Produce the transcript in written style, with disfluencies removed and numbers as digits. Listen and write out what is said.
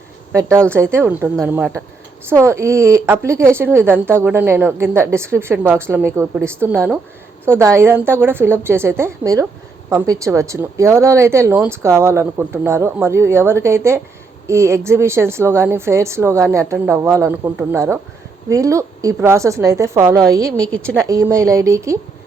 పెట్టాల్సి అయితే ఉంటుందన్నమాట. సో ఈ అప్లికేషన్ ఇదంతా కూడా నేను కింద డిస్క్రిప్షన్ బాక్స్లో మీకు ఇప్పుడు ఇస్తున్నాను. సో ఇదంతా కూడా ఫిలప్ చేసి అయితే మీరు పంపించవచ్చును. ఎవరెవరైతే లోన్స్ కావాలనుకుంటున్నారో మరియు ఎవరికైతే ఈ ఎగ్జిబిషన్స్లో కానీ ఫేర్స్లో కానీ అటెండ్ అవ్వాలనుకుంటున్నారో వీళ్ళు ఈ ప్రాసెస్ని అయితే ఫాలో అయ్యి మీకు ఇచ్చిన ఈమెయిల్ ఐడికి.